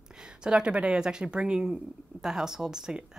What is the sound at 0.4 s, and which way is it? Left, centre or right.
A woman's voice, centre.